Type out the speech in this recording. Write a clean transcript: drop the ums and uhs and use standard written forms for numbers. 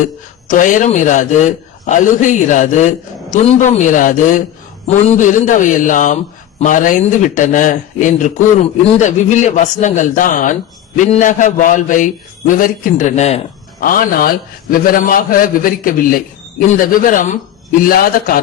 துயரம் இராது, அழுகை இராது, துன்பம் இராது, முன்பு இருந்தவையெல்லாம் மறைந்து விட்டன என்று கூறும் இந்த விவிலிய வசனங்கள் தான் விண்ணக வாழ்வை விவரிக்கின்றன. ஆனால் விவரமாக விவரிக்கவில்லை. இந்த விவரம் இல்லாத.